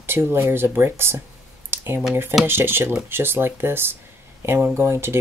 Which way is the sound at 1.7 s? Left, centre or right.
Right.